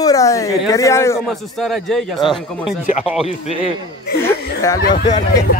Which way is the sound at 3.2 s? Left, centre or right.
Centre.